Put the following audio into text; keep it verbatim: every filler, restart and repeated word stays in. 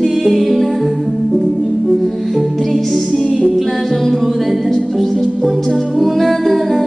Tricicles amb rodetes per si es punxa alguna de.